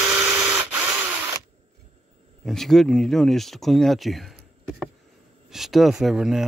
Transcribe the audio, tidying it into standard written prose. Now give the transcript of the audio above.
And it's good when you're doing this to clean out your stuff every now